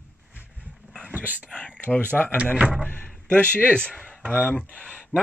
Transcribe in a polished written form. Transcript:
And just close that, and then there she is. Now